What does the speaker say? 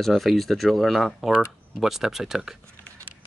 Know if I used the drill or not, or what steps I took.